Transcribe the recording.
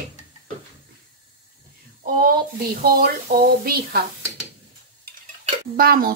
O bijol o bija. Vamos